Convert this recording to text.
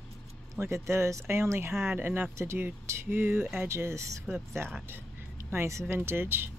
Look at those. I only had enough to do two edges with that. Nice vintage.